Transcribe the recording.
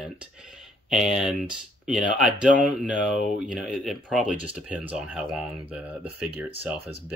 And, you know, I don't know, you know, it probably just depends on how long the figure itself has been.